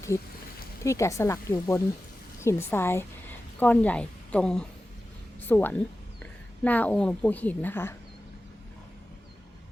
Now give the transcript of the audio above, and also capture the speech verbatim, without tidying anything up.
ทิตย์ที่แกะสลักอยู่บนหินทรายก้อนใหญ่ตรง สวน หน้าองค์หลวงปู่หินนะคะ